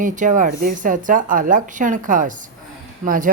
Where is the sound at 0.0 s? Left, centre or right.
Right.